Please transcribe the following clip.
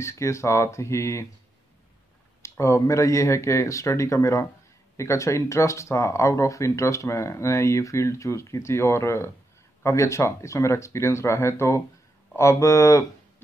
इसके साथ ही मेरा ये है कि स्टडी का मेरा एक अच्छा इंटरेस्ट था, out of interest मैंने ये फील्ड चूज़ की थी और काफ़ी अच्छा इसमें मेरा एक्सपीरियंस रहा है। तो अब।